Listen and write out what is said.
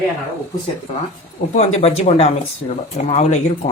தேவையான அளவு உப்பு சேர்த்துக்கலாம். உப்பு வந்து பஜ்ஜி போண்டா மிக்ஸ் மாவில் இருக்கும்.